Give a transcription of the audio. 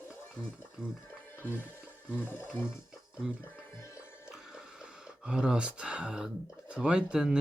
Гаразд. Давайте не.